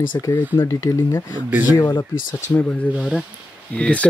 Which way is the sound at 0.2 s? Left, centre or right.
Left.